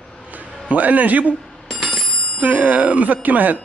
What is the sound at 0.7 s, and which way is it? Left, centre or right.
Speech, right.